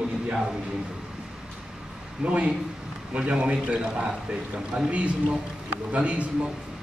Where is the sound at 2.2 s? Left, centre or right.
Right.